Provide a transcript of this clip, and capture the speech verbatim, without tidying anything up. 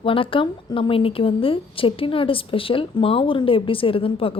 வணக்கம். நம்ம இன்றைக்கி வந்து செட்டிநாடு ஸ்பெஷல் மாவுருண்டை எப்படி செய்கிறதுன்னு பார்க்க.